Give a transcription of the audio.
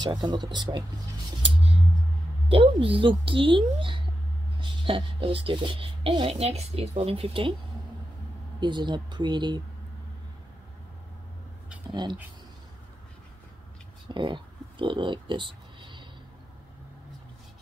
So I can look at the screen. Don't looking. That was stupid. Anyway, next is volume 15. Isn't it pretty? And then, yeah, do it like this.